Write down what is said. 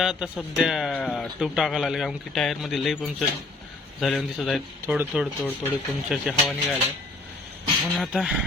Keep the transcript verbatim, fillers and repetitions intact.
आता सध्या ट्यूब टाकायला लागले, कारण की टायरमध्ये लई पंक्चर झाल्यावर दिसत आहे. थोडं थोडं थोडं थोडं पंक्चरची हवा निघायला, म्हणून आता.